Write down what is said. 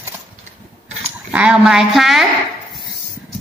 来，我们来看。